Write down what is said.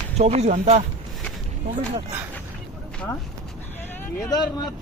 24 घंटा, 24 घंटा। हाँ, केदारनाथ।